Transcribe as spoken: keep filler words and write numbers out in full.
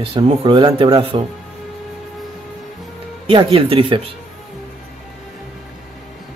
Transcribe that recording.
Es el músculo del antebrazo. Y aquí el tríceps.